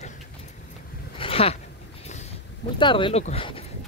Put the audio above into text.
Ja. Muy tarde, loco.